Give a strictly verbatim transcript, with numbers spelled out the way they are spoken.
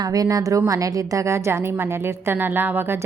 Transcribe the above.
ನಾವೇನಾದರೂ ಮನೇಲಿದ್ದಾಗ ಜಾನಿ ಮನೇಲಿರ್ತಾನಲ್ಲ, ಆವಾಗ.